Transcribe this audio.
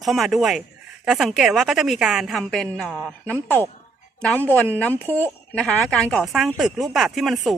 เข้ามาด้วย จะสังเกตว่าก็จะมีการทำเป็นน้ำตก น้ำวนน้ำพุนะคะ การก่อสร้างตึกรูปแบบที่มันสูง